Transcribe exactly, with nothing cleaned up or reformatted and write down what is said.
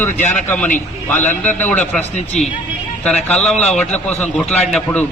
జానకమ్మని వాళ్ళందరినీ కూడా ప్రశ్నించి తన కళ్ళంలో వడ్ల కోసం కొట్లాడినప్పుడు.